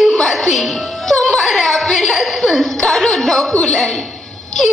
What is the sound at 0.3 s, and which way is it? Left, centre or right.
Music, centre.